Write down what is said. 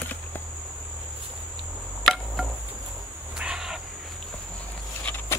(no speech)